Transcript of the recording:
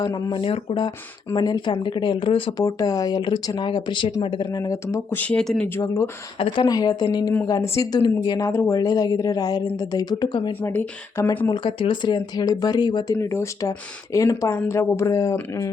ನಮ್ಮ ಮನೆಯವ್ರು ಕೂಡ, ಮನೇಲಿ ಫ್ಯಾಮ್ಲಿ ಕಡೆ ಎಲ್ಲರೂ ಸಪೋರ್ಟ್, ಎಲ್ಲರೂ ಚೆನ್ನಾಗಿ ಅಪ್ರಿಷಿಯೇಟ್ ಮಾಡಿದ್ರು. ನನಗೆ ತುಂಬ ಖುಷಿ ಆಯಿತು ನಿಜವಾಗ್ಲೂ. ಅದಕ್ಕೆ ನಾ ಹೇಳ್ತೇನೆ, ನಿಮ್ಗೆ ಅನಿಸಿದ್ದು ನಿಮ್ಗೆ ಏನಾದರೂ ಒಳ್ಳೇದಾಗಿದ್ದರೆ ರಾಯರಿಂದ ದಯವಿಟ್ಟು ಕಮೆಂಟ್ ಮಾಡಿ, ಕಮೆಂಟ್ ಮೂಲಕ ತಿಳಿಸ್ರಿ ಅಂತ ಹೇಳಿ. ಬರ್ರಿ, ಇವತ್ತಿನ ವಿಡಿಯೋ ಇಷ್ಟ ಏನಪ್ಪ ಅಂದ್ರೆ ಒಬ್ರು.